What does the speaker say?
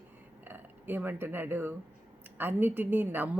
ఏమంటున్నాడు? అన్నిటినీ నమ్ము.